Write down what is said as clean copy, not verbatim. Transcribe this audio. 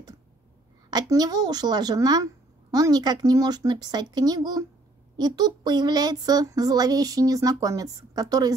От него ушла жена, он никак не может написать книгу, и тут появляется зловещий незнакомец, который